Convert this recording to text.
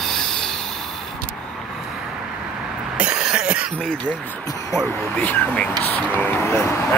Methinks more will be coming soon.